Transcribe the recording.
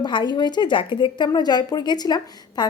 ভাই হয়েছে, যাকে দেখতে আমরা জয়পুর গেছিলাম, তার।